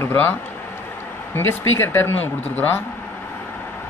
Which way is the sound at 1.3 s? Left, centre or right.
Left.